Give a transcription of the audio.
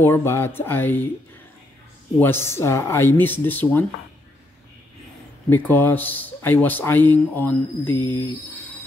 But I missed this one because I was eyeing on the